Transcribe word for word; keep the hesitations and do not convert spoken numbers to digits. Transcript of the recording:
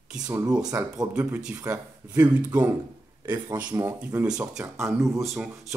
Qui sont lourds, sales, propres, deux petits frères, V huit Gang. Et franchement, ils viennent de sortir un nouveau son sur